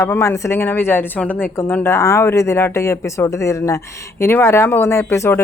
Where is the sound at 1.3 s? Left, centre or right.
Left.